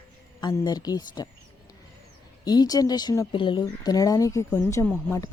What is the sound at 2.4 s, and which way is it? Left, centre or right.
Speech, centre.